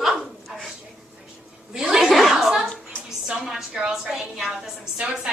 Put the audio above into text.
Irish Jig. Irish Jig. Really? Thank you so much, girls, for hanging out with us. I'm so excited.